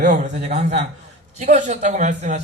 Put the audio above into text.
그래서 제가 항상 찍어주셨다고 말씀하시.